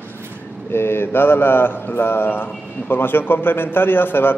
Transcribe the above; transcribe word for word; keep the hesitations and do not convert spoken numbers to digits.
Eh, dada la, la información complementaria, se va a